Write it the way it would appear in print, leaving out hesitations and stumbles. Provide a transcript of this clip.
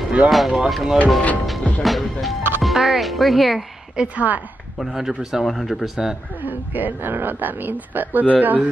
We are locked and loaded. Let's check everything. All right, we're here. It's hot. 100%, 100%. Oh, good. I don't know what that means, but let's go.